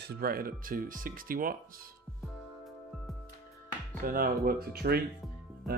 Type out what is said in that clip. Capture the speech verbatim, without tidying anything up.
This is rated up to sixty watts. So now it works a treat.